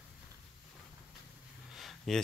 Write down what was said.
Я